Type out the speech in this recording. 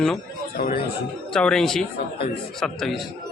9 84. 84. 27. 27.